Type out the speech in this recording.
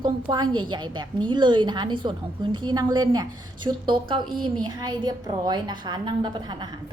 กว้างๆใหญ่ ๆ แบบนี้เลยนะคะ ในส่วนของพื้นที่นั่งเล่นเนี่ยชุดโต๊ะเก้าอี้มีให้เรียบร้อยนะคะ นั่งรับประทานอาหาร